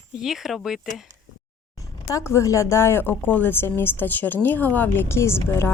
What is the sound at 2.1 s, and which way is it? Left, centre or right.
A woman's voice, left.